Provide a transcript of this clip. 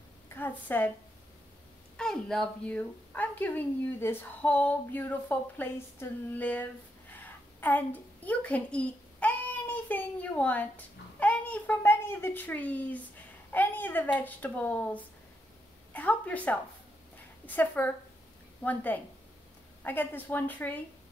God said, I love you. I'm giving you this whole beautiful place to live, and you can eat anything you want, any from any of the trees, any of the vegetables. Help yourself, except for one thing. I got this one tree.